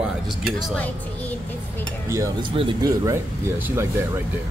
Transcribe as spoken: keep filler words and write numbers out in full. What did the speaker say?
Just get it some. I like to eat this later. Yeah, it's really good, right? Yeah, she like that right there.